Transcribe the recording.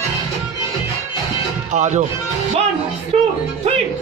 آ جاؤ۔ 1 2 3۔